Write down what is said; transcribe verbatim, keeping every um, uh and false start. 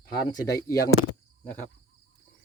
พานสิได้เอียงนะครับ